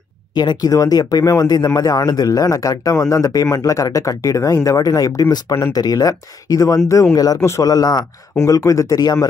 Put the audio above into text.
எனக்கு இது வந்து எப்பயுமே வந்து இந்த மாதிரி ஆனது இல்லை. நான் கரெக்டாக வந்து அந்த பேமெண்ட்லாம் கரெக்டாக கட்டிடுவேன். இந்த வாட்டி நான் எப்படி மிஸ் பண்ணேன்னு தெரியல. இது வந்து உங்கள் எல்லாருக்கும் சொல்லலாம், உங்களுக்கும் இது தெரியாமல்.